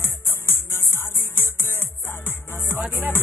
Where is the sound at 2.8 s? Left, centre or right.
Right.